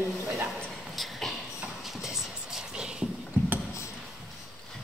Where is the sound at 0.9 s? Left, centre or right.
Centre.